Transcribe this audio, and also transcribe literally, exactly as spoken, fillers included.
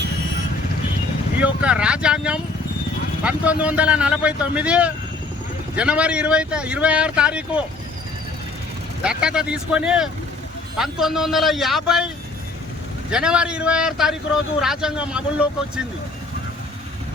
ఈ యొక్క రాజ్యాంగం పంతొమ్మిది వందల నలభై తొమ్మిది జనవరి ఇరవై ఇరవై ఆరు తారీఖు దత్తత తీసుకొని పంతొమ్మిది వందల యాభై జనవరి ఇరవై ఆరు తారీఖు రోజు రాజ్యాంగం అమల్లోకి వచ్చింది.